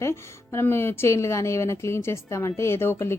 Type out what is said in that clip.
మనం చైన్లు కానీ ఏమైనా క్లీన్ చేస్తామంటే ఏదో ఒక